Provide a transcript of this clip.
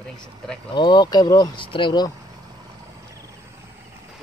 Oke bro, strike bro.